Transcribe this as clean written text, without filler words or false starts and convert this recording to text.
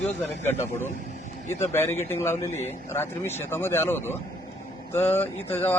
दिवस झाले गड्डा पडून. इथं बॅरिगेटिंग लावलेली आहे. रात्री मी शेतामध्ये आलो होतो, तर इथं जेव्हा